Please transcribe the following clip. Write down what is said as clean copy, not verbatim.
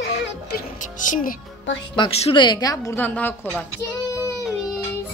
Şimdi baş. Bak şuraya gel, buradan daha kolay. Ceviz.